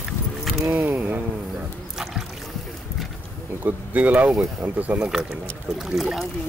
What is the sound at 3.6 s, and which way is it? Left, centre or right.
Speech, right.